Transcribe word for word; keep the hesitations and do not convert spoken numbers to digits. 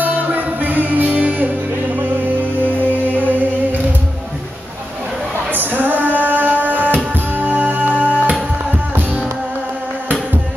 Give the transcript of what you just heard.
With me. Time.